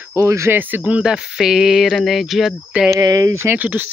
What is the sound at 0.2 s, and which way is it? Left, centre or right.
Speech, right.